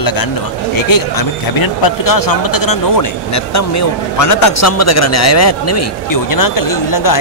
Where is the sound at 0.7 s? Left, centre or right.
Left.